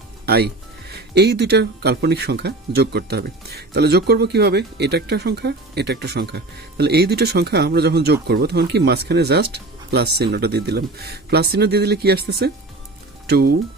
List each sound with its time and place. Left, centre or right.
0.3 s speech: right